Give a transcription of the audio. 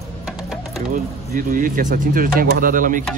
Eu vou diluir aqui essa tinta, eu já tinha guardado ela meio que de